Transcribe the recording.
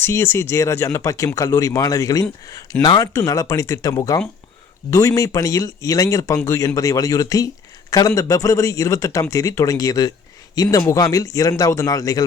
CSI Jayaraj Annapakkiyam கல்லூரி மாணவிகளின் நாட்டு நலப்பணி திட்ட முகாம் தூய்மை பணியில் இளைஞர் பங்கு என்பதை வலியுறுத்தி கடந்த பிப்ரவரி 28ஆம் தேதி தொடங்கியது. இந்த முகாமில் இரண்டாவது நாள் நிகழ்வு.